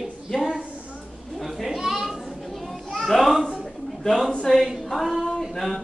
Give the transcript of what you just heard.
Yes. Okay. Don't say hi. No.